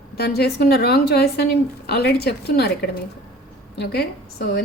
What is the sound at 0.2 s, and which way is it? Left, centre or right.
A woman's voice, left.